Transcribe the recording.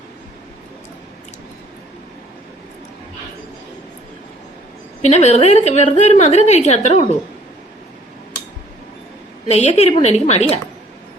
പിന്നെ വെറുതെ ഒരു മധുരം കഴിക്കുക, അത്രേ ഉള്ളൂ. നെയ്യൊക്കെ ഇരിപ്പുണ്ട്, എനിക്ക് മടിയാ.